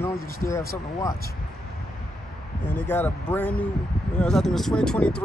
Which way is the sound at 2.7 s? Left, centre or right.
Centre.